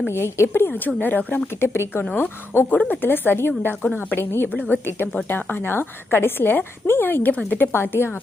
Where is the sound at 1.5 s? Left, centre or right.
Left.